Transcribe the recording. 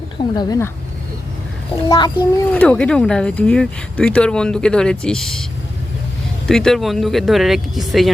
ঠোংরাবে না, তোকে ঠোংরাবে। তুই তোর বন্ধুকে ধরেছিস, তুই তোর বন্ধুকে ধরে রেখেছিস, সেই জন্য।